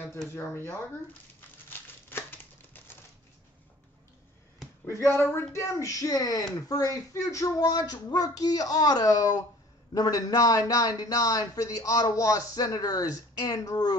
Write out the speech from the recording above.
Panthers, Jaromir Jagr. We've got a redemption for a Future Watch rookie auto, number to 999 for the Ottawa Senators, Andrew